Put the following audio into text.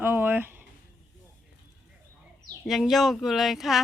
โอ้ย ยังโยกอยู่เลยค่ะ